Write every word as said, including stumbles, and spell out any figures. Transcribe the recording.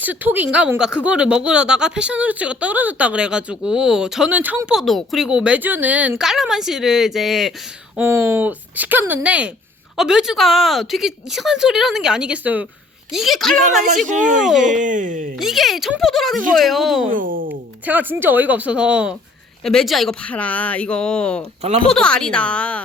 톡인가 뭔가 그거를 먹으려다가 passion fruits가 떨어졌다 그래가지고 저는 청포도 그리고 매주는 깔라만시를 이제 어 시켰는데 아, 매주가 되게 이상한 소리라는 게 아니겠어요. 이게 깔라만시고 이게 이게 청포도라는 이게 거예요. 청포도고요. 제가 진짜 어이가 없어서 야, 매주야 이거 봐라, 이거 깔라만시 포도 알이다.